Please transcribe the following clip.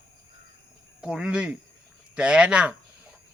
കൊള്ളി, തേന.